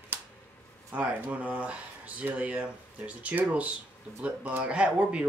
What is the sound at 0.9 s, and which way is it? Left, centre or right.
Speech, right.